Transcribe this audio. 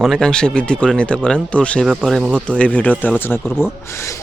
অনেকাংশে বৃদ্ধি করে নিতে পারেন। তো সেই ব্যাপারে মূলত এই ভিডিওতে আলোচনা করব।